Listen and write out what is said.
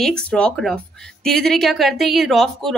Makes rock rough. धीरे धीरे क्या करते हैं, ये रॉक को।